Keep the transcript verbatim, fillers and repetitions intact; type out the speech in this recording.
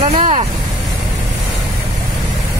Na.